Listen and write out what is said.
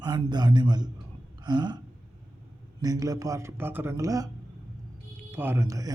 And the animal. நீங்களே பார்க்குறீங்களா? பாருங்கள்.